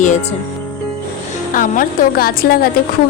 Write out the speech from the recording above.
দিয়েছে। আমার তো গাছ লাগাতে খুব।